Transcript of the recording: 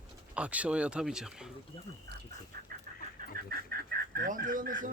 Akşama yatamayacağım. Daha önce de.